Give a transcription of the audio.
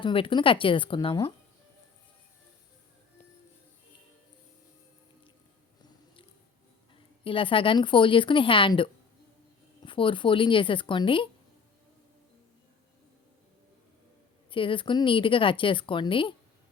పెట్టుకుని కట్ చేసేసుకుందాము. ఇలా సగానికి ఫోల్డ్ చేసుకుని హ్యాండ్ 4 ఫోల్డింగ్ చేసేసుకోండి. చేసేసుకుని నీట్గా కట్ చేసుకోండి.